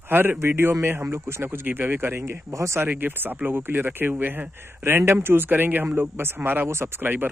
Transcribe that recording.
हर video में हम लोग कुछ ना कुछ गिव अवे करेंगे। बहुत सारे गिफ्ट्स आप लोगों के लिए रखे हुए हैं, रैंडम चूज करेंगे हम लोग, बस हमारा वो सब्सक्राइबर।